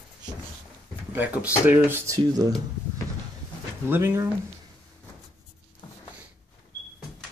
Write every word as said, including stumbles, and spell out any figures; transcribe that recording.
Back upstairs to the living room.